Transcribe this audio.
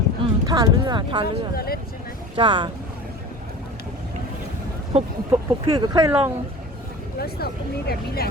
ท่าเรือท่าเรือ เรือเล่นใช่ไหม จ้าพวกพี่ก็เคยลอง แล้วสอบก็มีแบบนี้แหละ